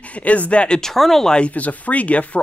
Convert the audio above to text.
is that eternal life is a free gift for